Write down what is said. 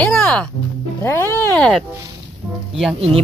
Merah, red. Yang ini.